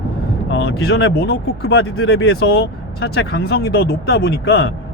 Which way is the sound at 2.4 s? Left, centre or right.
Left.